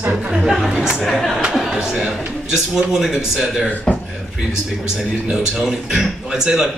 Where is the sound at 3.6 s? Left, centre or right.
Centre.